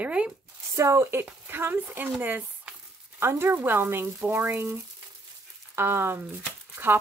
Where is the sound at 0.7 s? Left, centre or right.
Right.